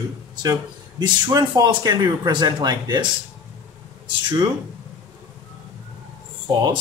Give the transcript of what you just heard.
So this true and false can be represented like this. It's true, false.